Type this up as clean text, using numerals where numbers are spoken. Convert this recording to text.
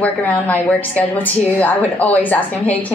Work around my work schedule too. I would always ask him, hey, can